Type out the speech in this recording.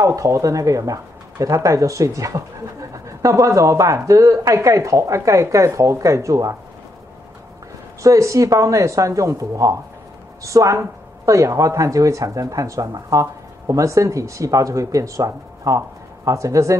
套头的那个有没有？给他带着睡觉，那不然怎么办？就是爱盖头，爱盖头盖住啊。所以细胞内酸中毒哈，酸二氧化碳就会产生碳酸嘛哈，我们身体细胞就会变酸哈，啊，整个身。